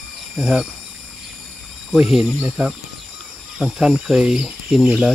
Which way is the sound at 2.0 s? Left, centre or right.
Centre.